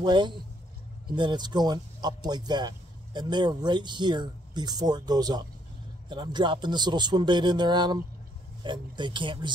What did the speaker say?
Way, and then it's going up like that. And they're right here before it goes up. And I'm dropping this little swimbait in there on them, and they can't resist.